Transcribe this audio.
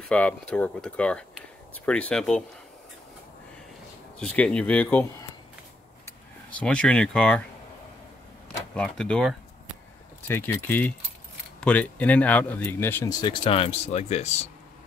Fob to work with the car. It's pretty simple. Just get in your vehicle. So once you're in your car, lock the door, take your key, put it in and out of the ignition 6 times like this.